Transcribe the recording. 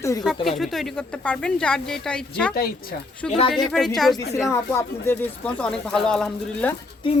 সবকিছু তৈরি করতে পারবেন, যার যেটা ইচ্ছা। যেটা ইচ্ছা। শুধু ডেলিভারি চার্জ দিছিলাম আপু, আপনাদের রেসপন্স অনেক ভালো আলহামদুলিল্লাহ। 3।